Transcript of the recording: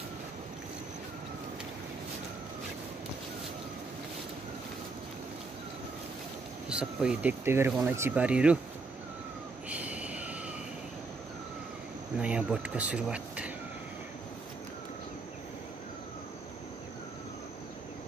सबै देख्दै गरेको अलैँची बारीहरू, नयाँ बोटको सुरुवात।